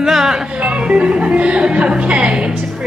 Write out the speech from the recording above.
That. Okay.